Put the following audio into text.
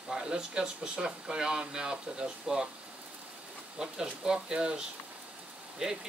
All right, let's get specifically on now to this book. What this book is, the A.P.